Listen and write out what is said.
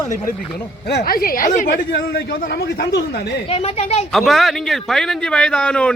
படிப்பிக்கணும். என்ன? அது படிச்சு நல்ல நிலைக்கு வந்தா நமக்கு சந்தோஷம் தானே. அப்ப நீங்க 15 வயதானோ.